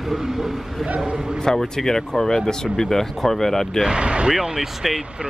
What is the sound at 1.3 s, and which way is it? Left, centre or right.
Speech, centre.